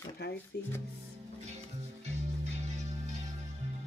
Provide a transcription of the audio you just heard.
For Pisces.